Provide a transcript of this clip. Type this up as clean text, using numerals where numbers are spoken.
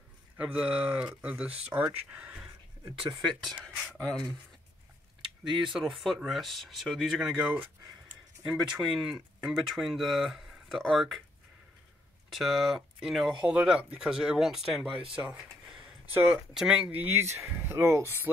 of this arch to fit these little footrests. So these are going to go in between the arc to, you know, hold it up because it won't stand by itself. So to make these little